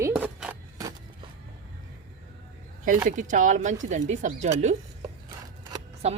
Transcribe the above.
హెల్త్కి చాలా మంచిదండి సబ్జాలు.